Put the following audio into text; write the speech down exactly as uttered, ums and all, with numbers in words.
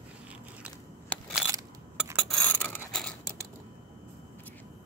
(no speech)